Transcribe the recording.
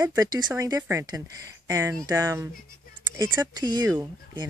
but do something different. And it's up to you.